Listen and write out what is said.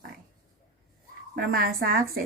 ไป ประมาณสักเศษ